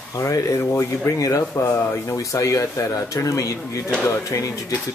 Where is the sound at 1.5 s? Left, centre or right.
Left.